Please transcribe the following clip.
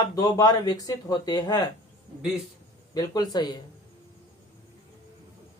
दो बार विकसित होते हैं? 20। बिल्कुल सही है।